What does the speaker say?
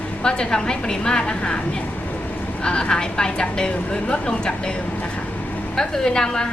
เพราะจะทำให้ปริมาตรอาหารเนี่ย หายไปจากเดิมหรือลดลงจากเดิมนะคะ ก็คือนำอา